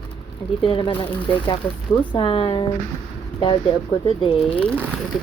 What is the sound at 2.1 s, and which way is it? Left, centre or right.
Speech, left.